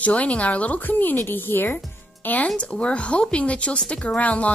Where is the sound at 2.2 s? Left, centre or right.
Left.